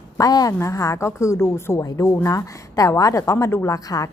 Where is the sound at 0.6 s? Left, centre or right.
Left.